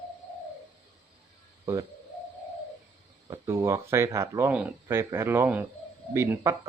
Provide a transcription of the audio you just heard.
เปิด ประตูออกใส่ถาดรองใส่แผ่นรองบินปัด